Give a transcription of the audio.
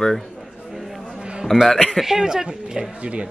I'm at. Hey, what's up? Okay. Do it again.